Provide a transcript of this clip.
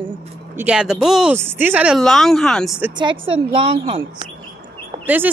You got the bulls. These are the longhorns, the Texan longhorns. This is